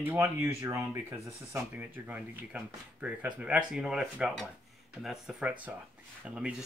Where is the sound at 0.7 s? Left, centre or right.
Right.